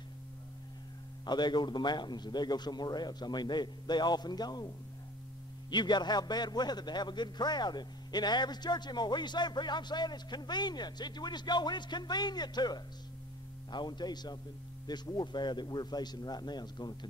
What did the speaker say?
Or they go to the mountains, or they go somewhere else. I mean, they off and gone. You've got to have bad weather to have a good crowd in the average church anymore. What are you saying, preacher? I'm saying it's convenience. We just go when it's convenient to us. I want to tell you something. This warfare that we're facing right now is going to